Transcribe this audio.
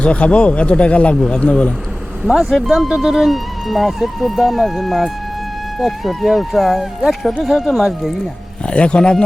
খাবো, এত টাকা লাগবো আপনি বলেন। মাছের দাম তো ধরুন, মাছের তো দাম আছে, মাছ 100 টাকা চাই, 100 টাকা ছাড়া তো মাছ দেই না। এখন আপনার।